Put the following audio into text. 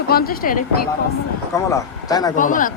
50 টাকা। এটা কি কমলা? চায়না কমলা। কমলা।